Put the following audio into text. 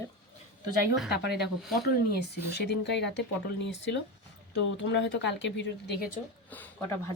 তো যাই হোক, তারপরে দেখো পটল নিয়ে এসেছিলো সেদিনকাই রাতে, পটল নিয়ে এসেছিলো। তো তোমরা হয়তো কালকে ভিডিওতে দেখেছো কটা ভাজা।